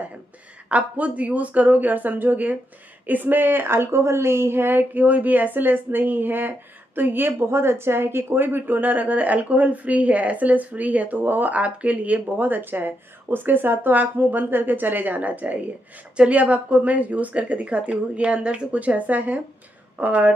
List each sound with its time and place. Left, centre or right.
0.7 s a woman's voice: right
7.4 s a woman's voice: right